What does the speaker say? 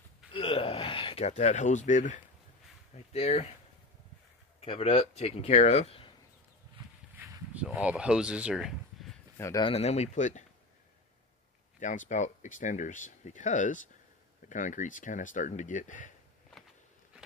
Got that hose bib right there, covered up, taken care of. So all the hoses are now done, and then we put downspout extenders because the concrete's kind of starting to get